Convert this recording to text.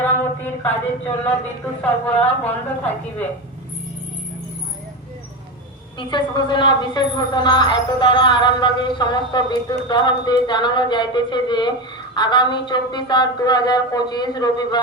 মেরামতির কাজের জন্য বিদ্যুৎ সরবরাহ বন্ধ থাকিবে। বিশেষ ঘোষণা, বিশেষ ঘোষণা। এত দ্বারা আরামবাগের সমস্ত বিদ্যুৎ গ্রাহকদের জানানো যাইতেছে যে আগামী 24/8/2025 রবিবার।